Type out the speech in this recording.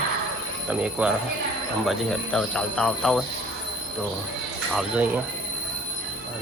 તમે એકવાર અંબાજી હેડતા ચાલતા આવતા હોય તો આવજો અહીંયા.